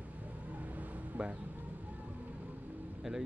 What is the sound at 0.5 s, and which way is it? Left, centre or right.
Vehicle, right.